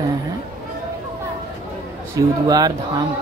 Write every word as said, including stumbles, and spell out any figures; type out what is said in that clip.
हैं शिवद्वार धाम।